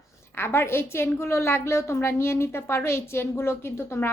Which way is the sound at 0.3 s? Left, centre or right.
Left.